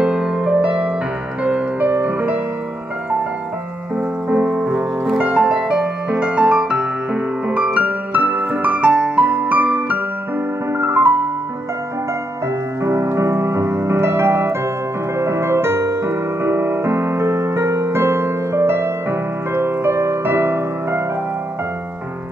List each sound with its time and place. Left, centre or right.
0.0 s music: centre; by 2.4 s right
3.9 s music: right
10.7 s music: right
12.8 s music: right